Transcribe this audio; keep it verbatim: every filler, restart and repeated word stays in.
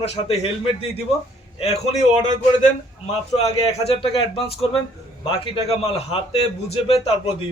সাথে হেলমেট দিয়ে দিব। এখনই অর্ডার করে দেন, মাত্র আগে এক হাজার টাকা অ্যাডভান্স করবেন, বাকি টাকা মাল হাতে বুঝে পেয়ে তারপর দিয়ে।